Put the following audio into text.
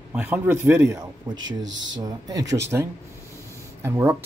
My 100th video, which is interesting. And we're up